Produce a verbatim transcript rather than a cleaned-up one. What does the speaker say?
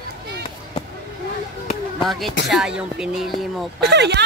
Bakit siya yung pinili mo para